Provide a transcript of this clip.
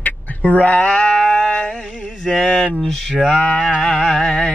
Rise and shine.